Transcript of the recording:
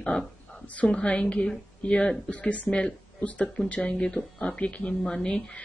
आप सुंघाएंगे या उसकी स्मेल उस तक पहुंचाएंगे तो आप यकीन माने।